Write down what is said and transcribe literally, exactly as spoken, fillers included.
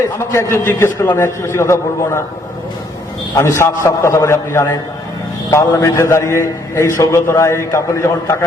আমাকে একজন জিজ্ঞেস করলাম, আমি একটু বেশি কথা বলবো না, আমি সাফ সাফ কথা বলি, আপনি জানেন, পার্লামেন্টে দাঁড়িয়ে এই সৌগত রায়, এই কাকলি যখন টাকা।